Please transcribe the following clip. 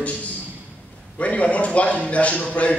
When you are not working national priorities.